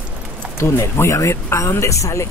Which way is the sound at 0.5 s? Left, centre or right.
Left.